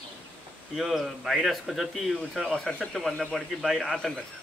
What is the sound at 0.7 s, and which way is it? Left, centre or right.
Speech, centre.